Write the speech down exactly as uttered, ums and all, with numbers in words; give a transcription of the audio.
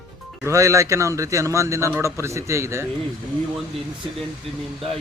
ಗೃಹ ಇಲಾಖೆನ ಒಂದು ರೀತಿ ಅನುಮಾನದಿಂದ ನೋಡೋ ಪರಿಸ್ಥಿತಿ ಆಗಿದೆ. ಈ ಒಂದು ಇನ್ಸಿಡೆಂಟಿನಿಂದ.